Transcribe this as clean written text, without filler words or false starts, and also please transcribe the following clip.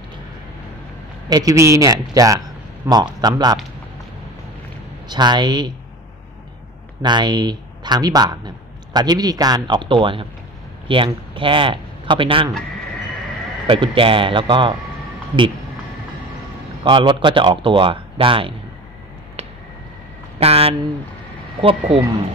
ATV เนี่ยจะเหมาะสำหรับ ใช้ ใน ทางวิบากนะสาธิตวิธีการออกตัวนะครับ เพียงแค่เข้าไปนั่ง เปิดกุญแจแล้วก็ บิด ก็รถก็จะออกตัวได้ การ ควบคุม